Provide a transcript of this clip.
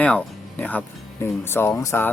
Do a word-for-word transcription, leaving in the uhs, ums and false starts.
เนี่ยครับ หนึ่ง สอง สาม